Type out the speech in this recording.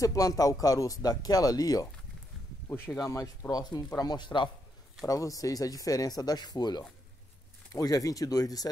Você plantar o caroço daquela ali, ó, vou chegar mais próximo para mostrar para vocês a diferença das folhas, ó. Hoje é 22 de setembro.